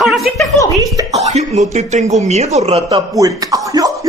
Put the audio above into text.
Ahora sí te jodiste. Ay, no te tengo miedo, rata puerca.